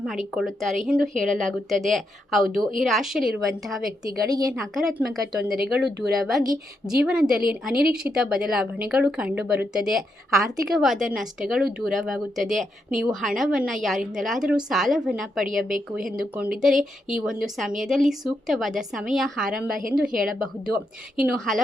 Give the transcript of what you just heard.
ಮಾಡಿಕೊಳ್ಳುತ್ತಾರೆ ಎಂದು ಹೇಳಲಾಗುತ್ತದೆ. ಹೌದು, ಈ ರಾಶಿಯಲ್ಲಿರುವಂತಹ ವ್ಯಕ್ತಿಗಳಿಗೆ ನಕಾರಾತ್ಮಕ ತೊಂದರೆಗಳು ದೂರವಾಗಿ ಜೀವನದಲ್ಲಿ ಅನಿರೀಕ್ಷಿತ ಬದಲಾವಣೆಗಳು ಕಂಡುಬರುತ್ತದೆ. ಆರ್ಥಿಕವಾದ ನಷ್ಟಗಳು ದೂರವಾಗುತ್ತದೆ. ನೀವು ಹಣವನ್ನು ಯಾರಿಂದಲಾದರೂ ಸಾಲವನ್ನು ಪಡೆಯಬೇಕು ಎಂದುಕೊಂಡಿದ್ದರೆ ಈ ಒಂದು ಸಮಯದಲ್ಲಿ ಸೂಕ್ತವಾದ ಸಮಯ ಆರಂಭ ಎಂದು ಹೇಳಬಹುದು. ಇನ್ನು.